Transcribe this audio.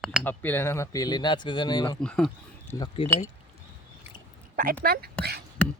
Apila na mapili na ko na yung Laki day. Pait man.